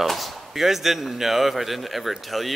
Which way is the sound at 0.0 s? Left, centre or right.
Centre.